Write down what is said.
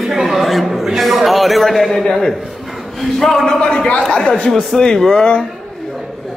Oh, they right down there, down here. Bro, nobody got it. I thought you was asleep, bro.